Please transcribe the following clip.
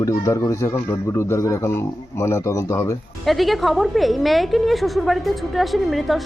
Body উদ্ধার করেছি। এখন ডেড বডি উদ্ধার করে এখন ময়না তদন্ত হবে। এদিকে খবর পেয়েই মেয়েকে নিয়ে শ্বশুরবাড়িতে ছুটে আসেন মৃত।